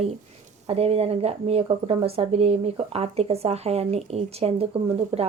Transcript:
అదేవిధంగా మీ యొక్క కుటుంబ సభ్యులు మీకు ఆర్థిక సహాయాన్ని ఇచ్చేందుకు ముందుకు.